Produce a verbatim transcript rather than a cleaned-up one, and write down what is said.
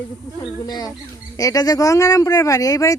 এটা যে গঙ্গারামপুরের বাড়ি, এই বাড়ি।